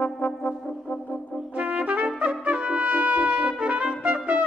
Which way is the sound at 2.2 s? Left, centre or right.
Right.